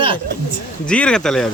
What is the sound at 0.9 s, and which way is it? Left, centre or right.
Speech, centre.